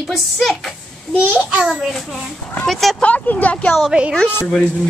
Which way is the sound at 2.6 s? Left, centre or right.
Centre.